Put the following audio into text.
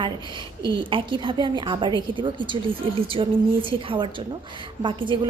আর এই একইভাবে আমি আবার রেখে দিব। কিছু লিচু আমি নিয়েছি খাওয়ার জন্য, বাকি যেগুলো।